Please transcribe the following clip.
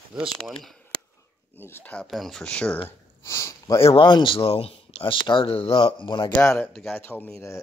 This one needs to tap in for sure. But it runs though. I started it up. When I got it, the guy told me that.